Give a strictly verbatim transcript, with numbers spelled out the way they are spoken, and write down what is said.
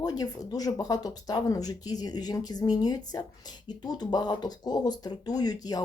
Родів дуже багато обставин в житті жінки змінюються, і тут багато в кого стартують, я.